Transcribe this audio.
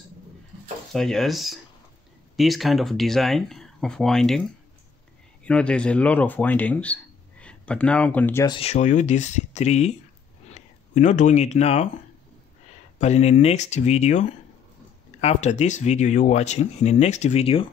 Such as this kind of design of winding. You know, there's a lot of windings, but now I'm going to just show you these three. We're not doing it now, but in the next video, after this video you're watching, in the next video.